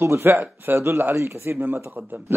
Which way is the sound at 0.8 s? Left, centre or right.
Right.